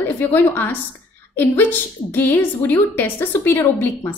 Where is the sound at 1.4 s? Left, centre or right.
Left.